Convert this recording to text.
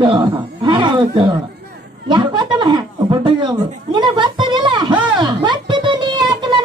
ಕೇಳೋಣ. ಯಾಕೆ ಗೊತ್ತಮ್ಮ? ಬಡ್ಡಿಗೆ ಅದು. ನಿನಗ್ ಗೊತ್ತದಿಲ್ಲ? ಗೊತ್ತಿದ್ದು ನೀ ಯಾಕೆ?